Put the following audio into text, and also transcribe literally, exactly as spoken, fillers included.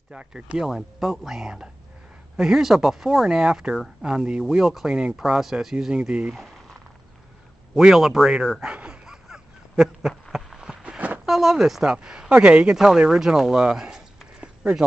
Doctor Gill in Boatland. Now here's a before and after on the wheel cleaning process using the Wheelabrator. I love this stuff. Okay, you can tell the original uh, original.